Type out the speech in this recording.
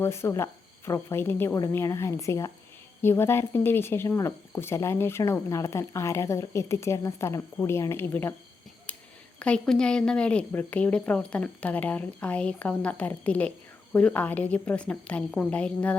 ഉള്ള പ്രൊഫൈലിന്റെ ഉടമയാണ് ഹൻസിക. യുവതാരത്തിന്റെ വിശേഷങ്ങളും കുശലാന്വേഷണവും നടത്താൻ ആരാധകർ എത്തിച്ചേർന്ന സ്ഥലം കൂടിയാണ് ഇവിടം. കൈക്കുഞ്ഞായിരുന്ന വേളയിൽ വൃക്കയുടെ പ്രവർത്തനം തകരാറിൽ ആയേക്കാവുന്ന തരത്തിലെ ഒരു ആരോഗ്യപ്രശ്നം തനിക്കുണ്ടായിരുന്നതായി.